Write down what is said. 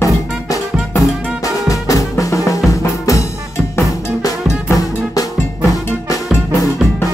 (no speech)